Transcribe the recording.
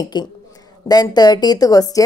Then 30th question.